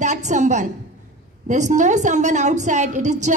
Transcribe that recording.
That someone. There's no someone outside, it is just.